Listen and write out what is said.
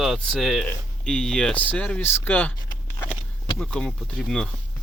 Це і є сервіска. Ну, кому потрібно.